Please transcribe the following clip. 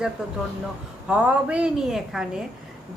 তো ধন্য হবেনই এখানে।